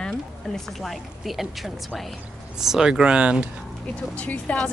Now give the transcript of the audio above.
And this is like the entranceway. So grand. It took 2,000